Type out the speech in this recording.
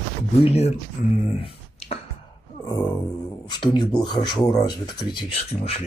Были, что у них было хорошо развито критическое мышление.